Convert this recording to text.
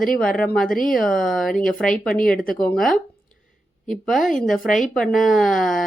வர்ற மாதிரி நீங்கள் ஃப்ரை பண்ணி எடுத்துக்கோங்க. இப்போ இந்த ஃப்ரை பண்ண